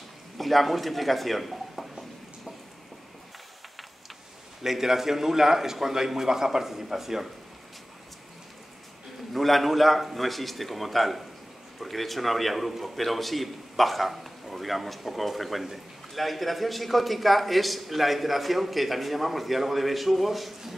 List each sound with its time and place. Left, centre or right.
0.4 s speech: centre
4.6 s a man's voice: centre
9.3 s a man's voice: centre